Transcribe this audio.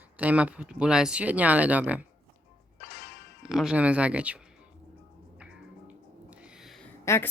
Tutaj mapa Bulla jest średnia, ale dobra. Możemy zagrać. Jak